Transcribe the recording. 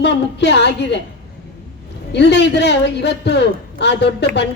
ಮುಖ್ಯ ಆಗಿದೆ. ಇಲ್ಲದೆ ಇದ್ರೆ ಇವತ್ತು ಆ ದೊಡ್ಡ ಬಂಡ.